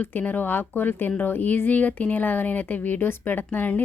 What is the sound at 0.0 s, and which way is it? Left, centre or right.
A woman's voice, left.